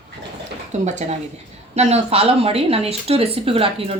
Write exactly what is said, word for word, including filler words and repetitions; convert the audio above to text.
ತುಂಬ ಚೆನ್ನಾಗಿದೆ. ನಾನು ಫಾಲೋ ಮಾಡಿ. ನಾನು ಎಷ್ಟು ರೆಸಿಪಿಗಳು ಹಾಕಿ ನೋಡಿ.